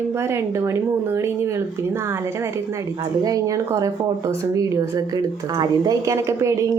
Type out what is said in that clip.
2 മണി 3 മണി ഇനി വെളുപ്പിന് 4:30 വരെ ഇരുന്ന് അടിച്ചു. അത് കഴിഞ്ഞാണ് കുറേ ഫോട്ടോസും വീഡിയോസും ഒക്കെ എടുത്തത്. ആദ്യം തയ്ക്കാനൊക്കെ പേടിയെങ്കിലും.